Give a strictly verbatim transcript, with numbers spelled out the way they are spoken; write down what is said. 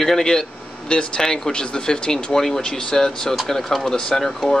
You're gonna get this tank, which is the fifteen twenty, which you said, so it's gonna come with a center core.